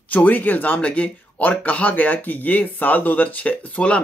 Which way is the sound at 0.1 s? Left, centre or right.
Left.